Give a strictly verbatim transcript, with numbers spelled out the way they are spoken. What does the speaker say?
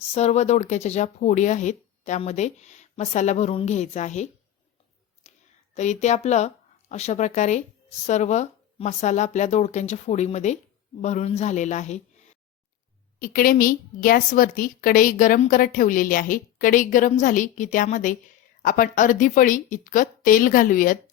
सर्व दोडक्याच्या ज्या फोडी आहेत त्यामध्ये मसाला भरून घ्यायचा आहे. तर इथे आपलं अशा प्रकारे सर्व मसाला आपल्या दोडक्यांच्या फोडीमध्ये भरून झालेला आहे. इकडे मी गॅसवरती कढई गरम करत ठेवलेली आहे. कढई गरम झाली की त्यामध्ये आपण अर्धी पळी इतकं तेल घालूयात.